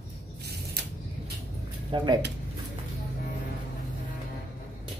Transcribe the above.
Rất đẹp.